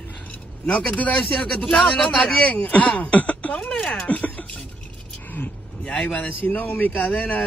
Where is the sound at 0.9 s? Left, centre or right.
Left.